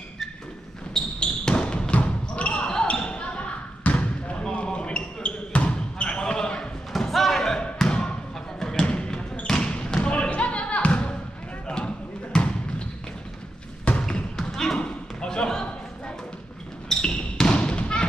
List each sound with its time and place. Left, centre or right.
0.9 s basketball bounce: left
2.0 s basketball bounce: left
6.9 s slam: centre
7.8 s thump: centre
8.5 s a sound: centre
8.8 s basketball bounce: left
13.9 s a sound: left
14.3 s a sound: centre
14.8 s basketball bounce: left
17.0 s basketball bounce: left